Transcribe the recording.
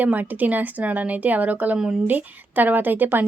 మట్టి తినేస్తున్నాడు అని అయితే ఎవరో ఒకరు ఉండి తర్వాత అయితే పని.